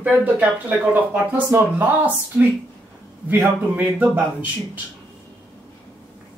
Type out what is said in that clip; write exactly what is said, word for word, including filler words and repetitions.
Prepared the capital account of partners. Now lastly, we have to make the balance sheet.